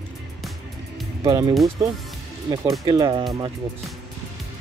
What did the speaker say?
Para mi gusto, mejor que la Matchbox.